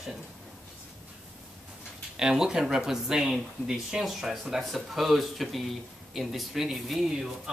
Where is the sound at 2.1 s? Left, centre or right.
Centre.